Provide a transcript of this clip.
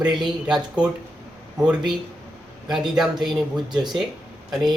અમરેલી, રાજકોટ, મોરબી, ગાંધીધામ થઈને ભુજ જશે અને.